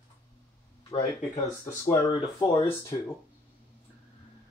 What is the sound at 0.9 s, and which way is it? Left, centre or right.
Speech, centre.